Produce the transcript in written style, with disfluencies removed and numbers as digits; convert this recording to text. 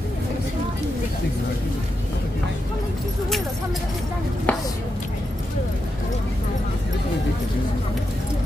他们就是为了他们在这站着，就是为了给我们拍吗？